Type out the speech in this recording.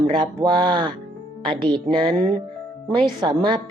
รับว่าอดีตนั้นไม่สามารถ